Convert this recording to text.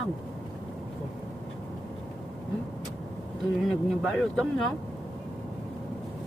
Narinig niyo ba? Lutong, no?